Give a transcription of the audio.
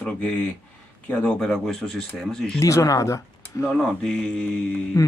Che adopera questo sistema. Sì, di Sonata? No, no, di.